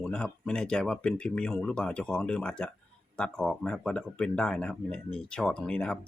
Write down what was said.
นะครับ ไม่แน่ใจว่าเป็นพิมพ์มีหูหรือเปล่าเจ้าของเดิมอาจจะตัดออกนะครับ ก็เป็นได้นะครับนี่ช่อตรงนี้นะครับ